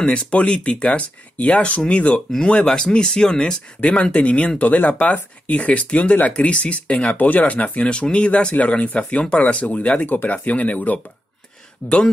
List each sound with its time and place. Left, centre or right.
0.0 s speech: left